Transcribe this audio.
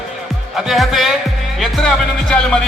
അദ്ദേഹത്തെ എത്ര അഭിനന്ദിച്ചാലും മതി.